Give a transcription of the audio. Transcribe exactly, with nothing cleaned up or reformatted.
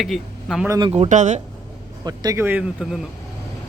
നമ്മളൊന്നും കൂട്ടാതെ ഒറ്റയ്ക്ക് പോയി തിന്നുന്നു.